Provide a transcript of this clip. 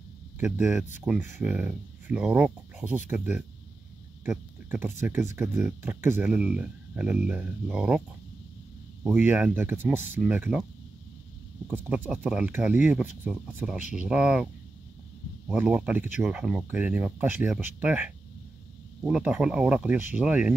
كتكون في العروق بالخصوص، كتركز على العروق، وهي عندها كتمص الماكلة وكتقدر تأثر على ال calibre، تقدر تأثر على الشجرة. وهاد الورقة اللي كتشوفها بحال هكا يعني ما بقاش ليها باش تطيح، ولا طاحوا الأوراق ديال الشجرة يعني.